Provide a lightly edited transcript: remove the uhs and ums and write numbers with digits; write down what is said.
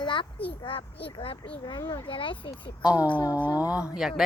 รับอีกรับอีกรับอีกแล้วหนูจะได้40 อ๋อ อยากได้